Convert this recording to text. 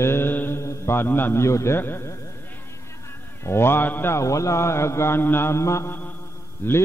ဘာနတ်မျိုးတဲ့ ဝါဒဝလာကနာမ။